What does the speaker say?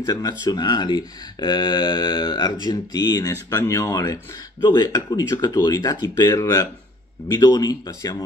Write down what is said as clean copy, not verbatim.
Internazionali, argentine, spagnole, dove alcuni giocatori dati per bidoni, passiamo.